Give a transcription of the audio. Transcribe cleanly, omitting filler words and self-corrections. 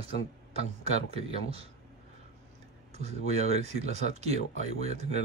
Están tan caro que digamos. Entonces voy a ver si las adquiero. Ahí voy a tener.